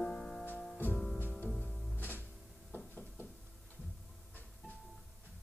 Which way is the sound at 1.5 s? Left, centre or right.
Centre.